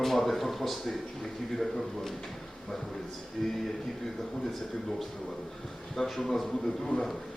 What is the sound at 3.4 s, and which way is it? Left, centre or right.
Speech, centre.